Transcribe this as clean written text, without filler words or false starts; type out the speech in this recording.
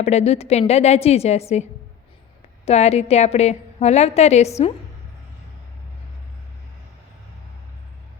આપણા દૂધ પેંડા દાજી જશે. તો આ રીતે આપણે હલાવતા રહેશું.